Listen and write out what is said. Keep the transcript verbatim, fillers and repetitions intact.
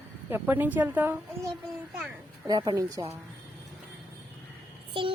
ఎప్పటి నుంచి వెళ్తావు? రేపటి నుంచా?